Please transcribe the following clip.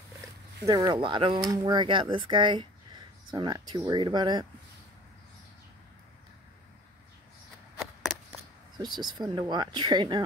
There were a lot of them where I got this guy, so I'm not too worried about it. So it's just fun to watch right now.